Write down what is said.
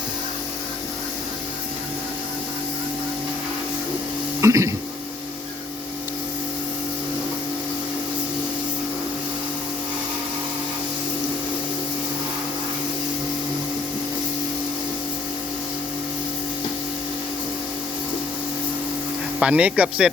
ป่านนี้เกือบเสร็จ